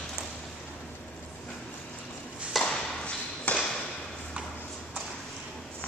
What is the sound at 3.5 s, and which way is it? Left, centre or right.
Ping, left.